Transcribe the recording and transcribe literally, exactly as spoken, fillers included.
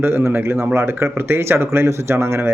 എന്നുണ്ടെങ്കിൽ നമ്മൾ അടുക്കള, പ്രത്യേകിച്ച് അടുക്കളയിൽ സ്വിച്ചാണ് അങ്ങനെ.